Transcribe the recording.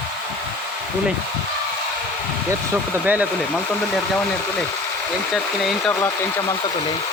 ತುಲೆ ಏತ್ ಸೋಕುದ ಬೇಲೆ ತುಲೆ ಮಲ್ತೊಂದುಲ್ಲೆರ್ ಜವನೆರ್ ತುಲೆ. ಎಂಚತ್ತಿನ ಇಂಟರ್ಲಾಕ್ ಎಂಚ ಮಲ್ತ ತುಲೆ.